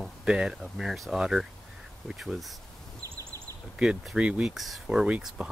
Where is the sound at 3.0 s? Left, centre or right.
Right.